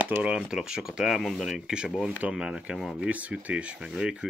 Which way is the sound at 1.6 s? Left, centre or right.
Centre.